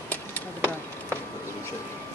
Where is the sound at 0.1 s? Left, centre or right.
Left.